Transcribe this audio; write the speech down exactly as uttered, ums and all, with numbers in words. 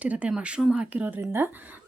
ಇರುತ್ತೆ ಮಶ್ರೂಮ್ ಹಾಕಿರೋದ್ರಿಂದ.